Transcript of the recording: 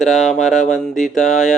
ఇంద్రామరవందితాయ.